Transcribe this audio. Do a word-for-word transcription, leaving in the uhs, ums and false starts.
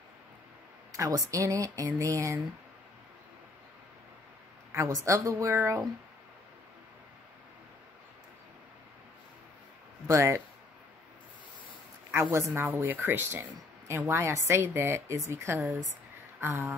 I was in it, and then I was of the world, but I wasn't all the way a Christian. And why I say that is because, um,